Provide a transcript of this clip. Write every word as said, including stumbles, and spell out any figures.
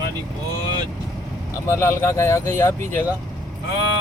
મોજ. અમરલાલ કાકાએ આગાહી આપી છે કા? હા.